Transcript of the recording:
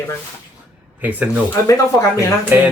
บ้าง เพลงสนุก เออไม่ต้องโฟกัสเนื้อ เพลงเต้น